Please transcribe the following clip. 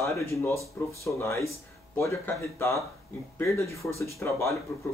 De nós profissionais, pode acarretar em perda de força de trabalho para o